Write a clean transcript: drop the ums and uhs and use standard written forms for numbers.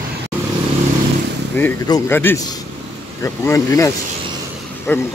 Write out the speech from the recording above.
Ini Gedung Gadis, gabungan dinas Pemkot.